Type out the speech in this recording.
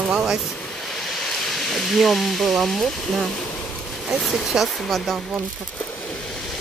Днем было мутно, а сейчас вода вон как.